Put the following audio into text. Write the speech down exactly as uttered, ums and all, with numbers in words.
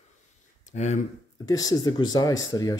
Um, this is the Grisaille study I